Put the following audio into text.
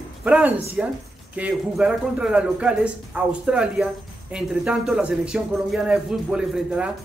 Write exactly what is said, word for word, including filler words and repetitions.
Francia, que jugará contra las locales Australia. Entre tanto, la selección colombiana de fútbol enfrentará